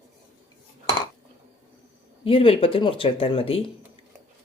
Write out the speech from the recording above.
ഈ ഒരു വലുപ്പത്തിൽ മുറിച്ചെടുത്താൽ മതി.